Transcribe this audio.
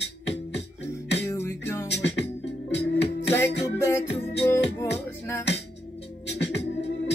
Here we go. Cycle back to war wars now.